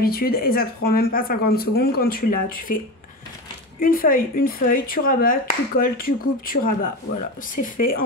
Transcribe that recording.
D'habitude, et ça te prend même pas 50 secondes quand tu l'as. Tu fais une feuille, une feuille, tu rabats, tu colles, tu coupes, tu rabats. Voilà, c'est fait.